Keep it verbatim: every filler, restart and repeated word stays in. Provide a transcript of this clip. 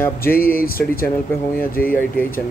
आप जे ई study channel पे हो या J E I T I channel.